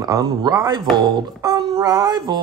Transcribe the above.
Unrivaled, unrivaled.